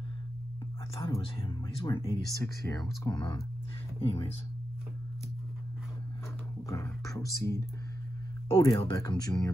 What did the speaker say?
I thought it was him, but he's wearing 86 here. What's going on? Anyways, we're going to proceed. Odell Beckham Jr.